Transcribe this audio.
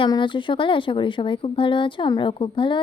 কেমন আছো সকালে? আশা করি সবাই খুব ভালো আছো, আমরাও খুব ভালো।